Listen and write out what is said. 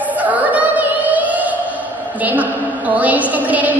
そうだね。でも応援してくれる。